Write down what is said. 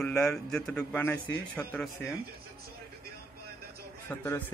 Shoulder যতটুকু বানাইছি 17 cm, 17।